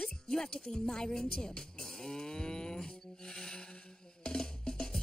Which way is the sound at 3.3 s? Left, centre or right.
Left.